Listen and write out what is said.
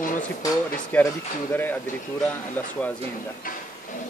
Uno si può rischiare di chiudere addirittura la sua azienda.